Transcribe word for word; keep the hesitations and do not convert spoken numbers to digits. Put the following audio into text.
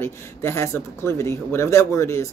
that has a proclivity, or whatever that word is,